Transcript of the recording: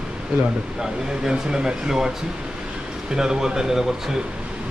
ഇല്ല, ഉണ്ട്. ഇതിന് ജെൻസിന്റെ മെറ്റൽ വാച്ച്, പിന്നെ അതുപോലെ തന്നെ ഇത് കുറച്ച്.